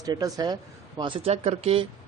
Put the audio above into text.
Status है वहाँ से चेक करके।